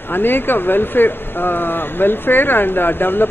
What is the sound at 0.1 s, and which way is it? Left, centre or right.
Speech, left.